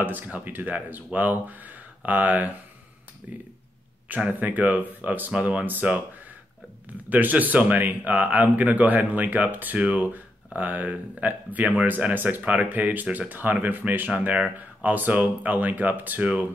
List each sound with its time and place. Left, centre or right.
0.0 s speech: right
7.1 s speech: right